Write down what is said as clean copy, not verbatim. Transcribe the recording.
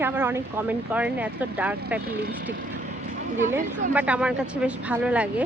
আবার অনেক কমেন্ট করেন এত ডার্ক টাইপের লিপস্টিক দিলে, বাট আমার কাছে বেশ ভালো লাগে।